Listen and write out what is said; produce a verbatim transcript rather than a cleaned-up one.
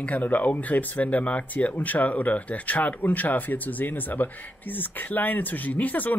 Kann oder Augenkrebs, wenn der Markt hier unscharf oder der Chart unscharf hier zu sehen ist, aber dieses kleine Zwischentief, nicht das